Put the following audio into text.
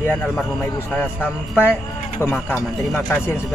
Almarhumah ibu saya sampai pemakaman. Terima kasih yang.